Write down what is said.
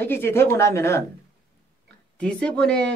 이게 이제 되고 나면은 D7의